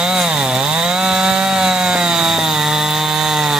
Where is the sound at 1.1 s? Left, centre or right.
Centre.